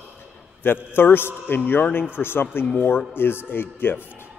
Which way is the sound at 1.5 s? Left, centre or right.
Left.